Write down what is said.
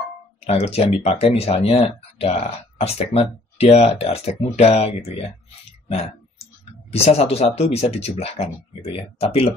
Tenaga kerja yang dipakai misalnya ada arsitek madya, ada arsitek muda gitu ya. Nah, bisa satu-satu, bisa dijumlahkan gitu ya. Tapi